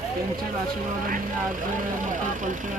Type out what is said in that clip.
त्यांच्याच आशीर्वादाने आज मथुर पलतोय.